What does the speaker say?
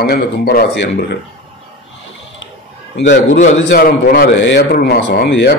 இந்த கும்பராசி அன்பர்கள். இந்த குரு அதிச்சாரம் போனாரு ஏப்ரல் மாதம். அந்த